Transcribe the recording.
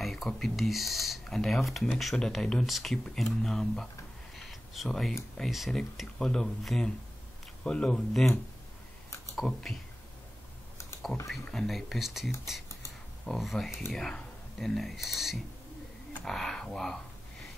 I copy this, and I have to make sure that I don't skip any number. So I select all of them, copy, copy, and I paste it over here. Then I see, ah, wow.